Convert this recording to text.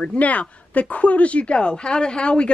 Now, the quilt as you go, how are we going